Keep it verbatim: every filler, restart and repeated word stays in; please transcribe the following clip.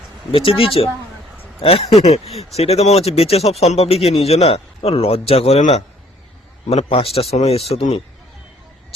বেচে দিয়েছো? হ্যাঁ, সেটাই তো মনে হচ্ছে, বেচে সব শনপাপড়ি খেয়ে নিয়েছো না? লজ্জা করে না? মানে পাঁচটার সময় এসছো তুমি।